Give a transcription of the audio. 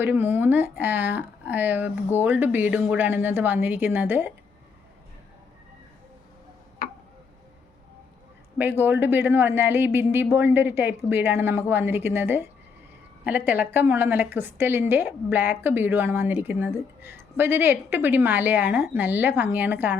ഒരു 3 ഗോൾഡ് ബീഡും കൂടാണ് ഇന്നത്തെ വന്നിരിക്കുന്നത്. അപ്പോൾ ഈ ഗോൾഡ് ബീഡെന്ന് പറഞ്ഞാൽ ഈ ബിന്ദി ബോളിന്റെ ഒരു ടൈപ്പ് ബീഡാണ് നമുക്ക് വന്നിരിക്കുന്നത്. നല്ല തിളക്കമുള്ള നല്ല ക്രിസ്റ്റലിന്റെ ബ്ലാക്ക് ബീഡുമാണ് വന്നിരിക്കുന്നത്. അപ്പോൾ ഇതൊരു 8 പിടി മാലയാണ്. നല്ല ഭംഗിയാണ് കാണാൻ.